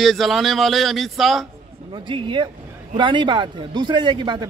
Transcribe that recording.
ये जलाने वाले अमित शाह। मनोज जी, ये पुरानी बात है, दूसरे जगह की बात है।